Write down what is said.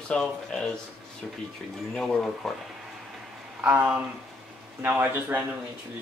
Yourself as Sir Petrie. You know we're recording. No, I just randomly introduced.